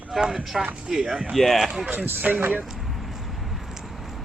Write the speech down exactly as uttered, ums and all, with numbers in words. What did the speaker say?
Down the track here, Yeah. you can see.